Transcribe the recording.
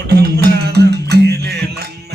ராதம்.